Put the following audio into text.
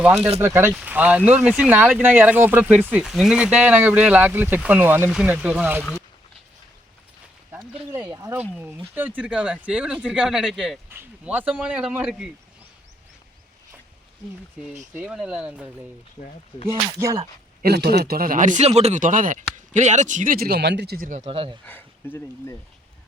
வாழ்ந்த இடத்துல கடை. இன்னொரு மிஷின் நாளைக்கு நாங்கள் இறக்க போகிற பெருசு. நின்றுக்கிட்டே நாங்கள் இப்படியே லாக்கில் செக் பண்ணுவோம். அந்த மிஷின் எடுத்து வருவோம் நாளைக்கு. நண்பர்களே, யாரோ முட்டை வச்சிருக்காவ, சேவன் வச்சிருக்காவ நினைக்க. மோசமான இடமா இருக்கு. இது சேவன் இல்லை நண்பர்களே. ஏலா இல்லை, தொடாத தொடாத. அரிசிலாம் போட்டுருக்கு, தொடாத. இல்லை, யாரோ இது வச்சிருக்காங்க, மந்திரிச்சு வச்சிருக்காங்க, தொடாத. இல்லை.